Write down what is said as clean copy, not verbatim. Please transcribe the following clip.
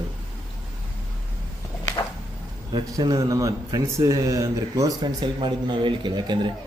ರಕ್ಷಣೆ ನಮ್ಮ ಫ್ರೆಂಡ್ಸ್, ಅಂದರೆ close friends help ಮಾಡಿದ್ದು ನಾವು ಹೇಳಿಕಿಲ್ಲ, ಯಾಕೆಂದರೆ.